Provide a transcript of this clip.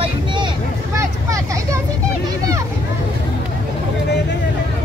Cepat, cepat. Kak Ida sini, Kak Ida.